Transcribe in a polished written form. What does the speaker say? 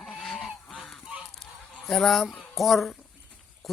এরা কর।